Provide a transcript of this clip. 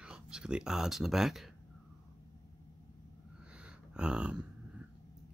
Let's look at the odds on the back.